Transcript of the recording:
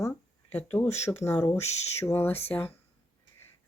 Для того, щоб нарощувалася.